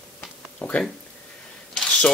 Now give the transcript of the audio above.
Okay? So